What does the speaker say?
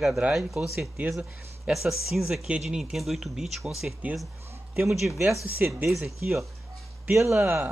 Drive, com certeza. Essa cinza aqui é de Nintendo 8-bit, com certeza. Temos diversos CDs aqui, ó. Pela